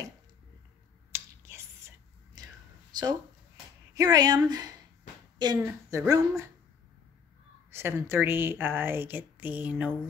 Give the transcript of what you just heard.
Yes. So here I am in the room. 7:30, I get the no.